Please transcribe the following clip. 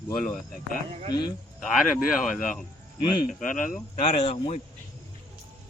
બોલો હતા કા? તારે બે હવા જાહું. હમ. કરા તો. તારે જાવ મોય.